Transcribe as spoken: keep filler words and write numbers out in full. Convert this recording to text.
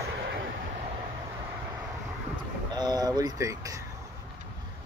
Uh, what do you think?